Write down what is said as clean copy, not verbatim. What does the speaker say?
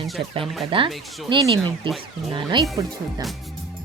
చెప్పాను కదా, నేనేమేమి తీసుకున్నానో ఇప్పుడు చూద్దాం.